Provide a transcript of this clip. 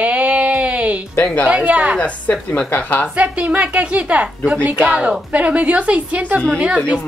Venga, esta es la séptima caja. Séptima cajita. Duplicado. Pero me dio 600 monedas, ¿viste?